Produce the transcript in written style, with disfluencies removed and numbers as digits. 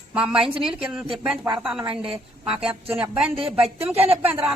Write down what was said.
మా మంచి నీళ్ళకి ఇంత ఇబ్బంది పడతామండి. మాకు ఎంత ఇబ్బంది, బత్యంకైనా ఇబ్బంది.